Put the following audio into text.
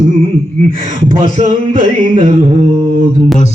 పసందైన రోజు.